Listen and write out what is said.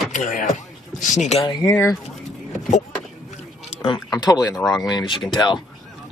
Oh yeah. Sneak out of here. Oh, I'm totally in the wrong lane, as you can tell.